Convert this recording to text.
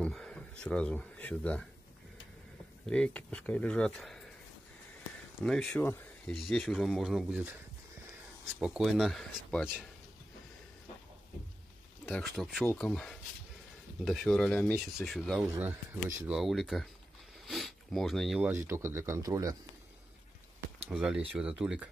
Сразу сюда рейки пускай лежат. Ну и все. И здесь уже можно будет спокойно спать. Так что пчелкам до февраля месяца сюда уже в эти два улика можно и не лазить, только для контроля залезть в этот улик.